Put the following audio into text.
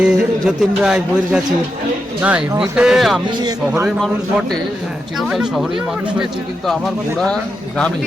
যতীন রায় বৈরগাছির। না, এমনিতে আমি শহরের মানুষ বটে, চিরকাল শহরেই মানুষ হয়েছি, কিন্তু আমার গোড়া গ্রামে।